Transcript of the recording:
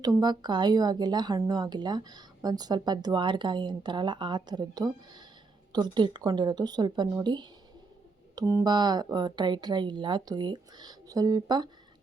ತುಂಬ ಕಾಯೂ ಆಗಿಲ್ಲ, ಹಣ್ಣು ಆಗಿಲ್ಲ, ಒಂದು ಸ್ವಲ್ಪ ದ್ವಾರಗಾಯಿ ಅಂತಾರಲ್ಲ ಆ ಥರದ್ದು ತುರಿದು ಇಟ್ಕೊಂಡಿರೋದು. ಸ್ವಲ್ಪ ನೋಡಿ, ತುಂಬ ಡ್ರೈ ಡ್ರೈ ಇಲ್ಲ ತುರಿ, ಸ್ವಲ್ಪ.